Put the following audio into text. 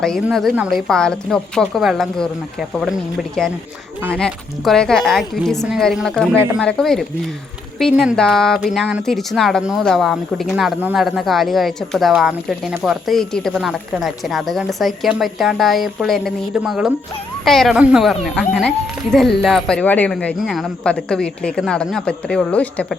പറയുന്നത് നമ്മുടെ ഈ പാലത്തിന്റെ ഒപ്പമൊക്കെ വെള്ളം കയറുന്നൊക്കെ. അപ്പോൾ ഇവിടെ മീൻ പിടിക്കാനും അങ്ങനെ കുറേയൊക്കെ ആക്ടിവിറ്റീസിനും കാര്യങ്ങളൊക്കെ നമ്മുടെ ഏട്ടന്മാരൊക്കെ വരും. പിന്നെന്താ, പിന്നെ അങ്ങനെ തിരിച്ച് നടന്നു. ദാ വാമിക്കുട്ടിക്ക് നടന്ന് നടന്ന് കാല് കഴിച്ചപ്പോൾ ദാ വാമിക്കുട്ടീനെ പുറത്ത് കയറ്റിയിട്ട് ഇപ്പോൾ നടക്കുകയാണ് അച്ഛൻ. അത് കണ്ട് സഹിക്കാൻ പറ്റാണ്ടായപ്പോൾ എന്റെ നീലുമകളും കയറണം എന്ന് പറഞ്ഞു. അങ്ങനെ ഇതെല്ലാ പരിപാടികളും കഴിഞ്ഞ് ഞങ്ങൾ പതുക്കെ വീട്ടിലേക്ക് നടന്നു. അപ്പോൾ ഇത്രയേ ഉള്ളൂ. ഇഷ്ടപ്പെട്ട.